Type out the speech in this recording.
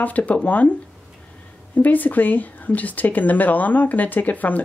Have to put one, and basically I'm just taking the middle. I'm not going to take it from the